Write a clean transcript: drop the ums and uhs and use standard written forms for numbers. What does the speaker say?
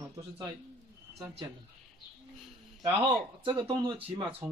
都是这样剪的。然后这个动作起码从。